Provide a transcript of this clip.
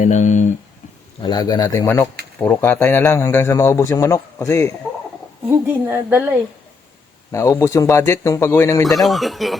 Ng alaga nating manok. Puro katay na lang hanggang sa maubos yung manok kasi Hindi na dala eh. Naubos yung budget nung pag-uwi ng Mindanao.